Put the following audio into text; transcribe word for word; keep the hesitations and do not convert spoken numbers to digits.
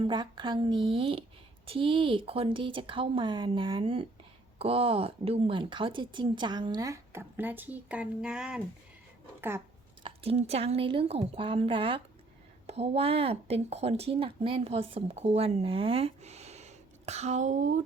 รักครั้งนี้ที่คนที่จะเข้ามานั้น ก็ดูเหมือนเขาจะจริงจังนะกับหน้าที่การงาน กับจริงจังในเรื่องของความรัก เพราะว่าเป็นคนที่หนักแน่นพอสมควรนะ เขา